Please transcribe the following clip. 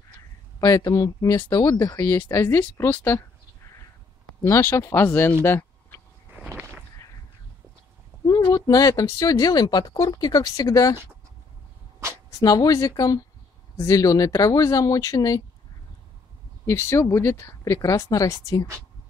Поэтому место отдыха есть. А здесь просто наша фазенда. Ну вот, на этом все. Делаем подкормки, как всегда. С навозиком, с зеленой травой замоченной. И все будет прекрасно расти.